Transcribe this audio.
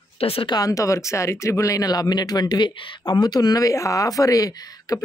Tussar kantha work sari 999 అలా అమ్మినటువంటివి, అమ్ముతున్నవే ఆఫరే.